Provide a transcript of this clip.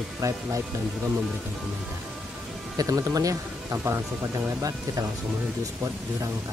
Subscribe, like, dan juga memberikan komentar. Oke teman-teman ya, tanpa langsung panjang lebar, kita langsung menuju spot jurang.